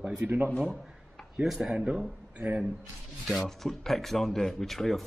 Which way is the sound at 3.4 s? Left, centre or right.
Centre.